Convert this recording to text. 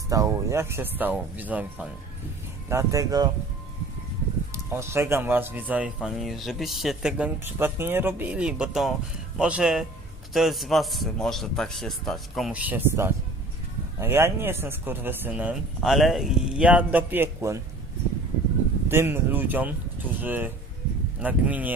Stało, jak się stało, widzowie fani. Dlatego ostrzegam was, widzowie fani, żebyście tego przypadkiem nie robili, bo to może ktoś z was może tak się stać, komuś się stać. A ja nie jestem skurwysynem, ale ja dopiekłem tym ludziom, którzy na gminie.